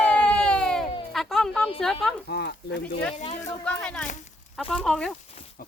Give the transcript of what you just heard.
อ่ะกล้องกล้องเสือกล้อง ลืมดู ดูกล้องให้หน่อย เอากล้องออกเร็ว